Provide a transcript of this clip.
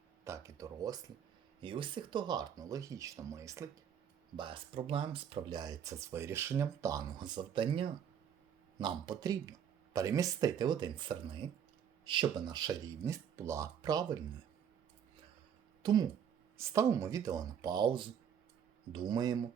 так і дорослі, і усі, хто гарно логічно мислить, без проблем справляється з вирішенням даного завдання. Нам потрібно перемістити один сірник, щоб наша рівність була правильною. Тому ставимо відео на паузу, думаємо.